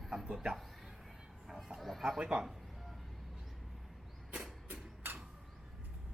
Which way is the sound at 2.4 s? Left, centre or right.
Centre.